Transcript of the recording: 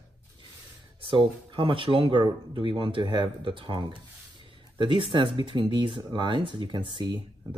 So how much longer do we want to have the tongue? The distance between these lines, as you can see,